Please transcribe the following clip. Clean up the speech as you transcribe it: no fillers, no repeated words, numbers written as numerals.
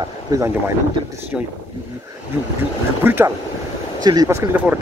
Président Diomaye nañu jël décision yu brutal ci lii, parce que li dafa war a.